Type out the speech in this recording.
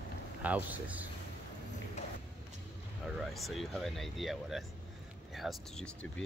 Houses. All right, so you have an idea what the house used to be.